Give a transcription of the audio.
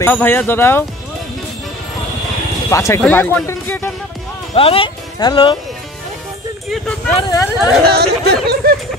ভাইয়া দাঁড়াও, পাছা একটু বাড়ি। কন্টেন্ট ক্রিয়েটর না? আরে হ্যালো।